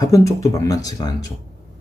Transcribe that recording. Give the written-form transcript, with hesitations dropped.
하변 쪽도 만만치가 않죠.